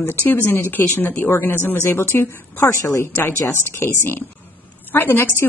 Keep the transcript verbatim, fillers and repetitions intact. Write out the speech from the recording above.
The tube is an indication that the organism was able to partially digest casein. All right, the next two